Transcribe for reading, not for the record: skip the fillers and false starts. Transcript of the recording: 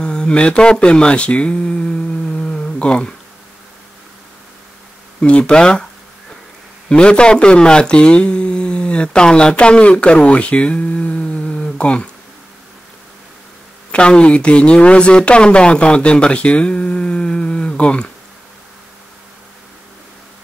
མེ་ཏོག་པདྨ་ཞིག་བསྒོམ། གཉིས་པ། མེ་ཏོག་པདྨ་དེའི་སྟེང་ལ་ཏྲཾ་ཡིག་དཀར་པོ་ཞིག་བསྒོམ། ཏྲཾ་ཡིག་དེ་ཉིད་འོད་ཟེར་བཀྲག་མདངས་དང་ལྡན་པར་ཞིག་བསྒོམ།